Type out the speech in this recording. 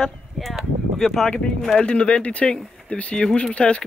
Ja. Og vi har pakket bilen med alle de nødvendige ting. Det vil sige husholdstaske.